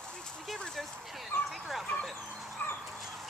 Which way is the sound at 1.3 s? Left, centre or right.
Left.